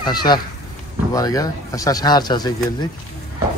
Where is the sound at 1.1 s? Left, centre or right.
Centre.